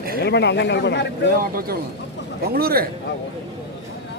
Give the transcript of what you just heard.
నిలబడి, అందరం నిలబడి. బెంగళూరే.